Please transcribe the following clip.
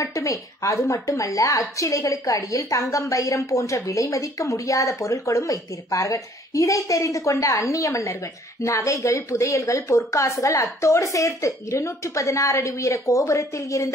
மட்டுமே. அது மட்டுமல்ல, அச்சிலைகளுக்கு அடியில் தங்கம், வைரம் போன்ற விலை மதிக்க முடியாத பொருட்களும் வைத்திருப்பார்கள். இதை தெரிந்து கொண்ட அந்நிய மன்னர்கள் நகைகள், புதையல்கள், பொற்காசுகள் அத்தோடு சேர்த்து 216 அடி உயர கோபுரத்தில் இருந்த